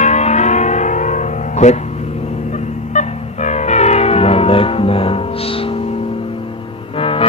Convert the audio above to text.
Quit malignans.